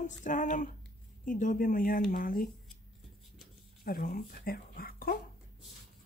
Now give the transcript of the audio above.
Stranom i dobijemo jedan mali romb. Evo ovako.